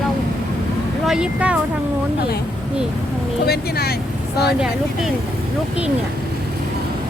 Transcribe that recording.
129ทางโน้นดิ นี่ทางนี้ 29 เออเนี่ย looking เนี่ย.